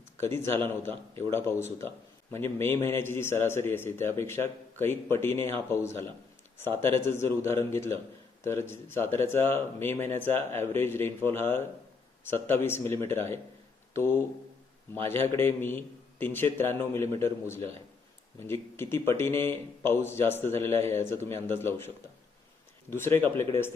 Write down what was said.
कधीच झाला नव्हता एवढा पाऊस होता. म्हणजे मे महिन्याची जी सरासरी असते त्यापेक्षा कैक पटीने हा पाऊस झाला. साताऱ्याचंच जर उदाहरण घेतलं तर साताऱ्याचा मे महिन्याचा ॲव्हरेज रेनफॉल हा 27 मिलीमीटर आहे. तो माझ्याकडे मी 393 मिलीमीटर मोजलं आहे. म्हणजे किती पटीने पाऊस जास्त झालेला आहे याचा तुम्ही अंदाज लावू शकता. दुसरं एक आपल्याकडे असते.